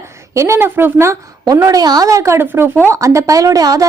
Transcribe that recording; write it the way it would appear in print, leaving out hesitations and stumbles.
என்னென்ன ப்ரூஃப்னா உன்னுடைய ஆதார் கார்டு ப்ரூஃபும் அந்த பயலோடைய ஆதார்